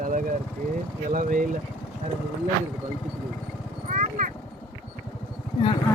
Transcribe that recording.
அழகா இருக்கு. இதெல்லாம் வெயில்ல வேற உள்ள இருக்குது, பழுத்துட்டு.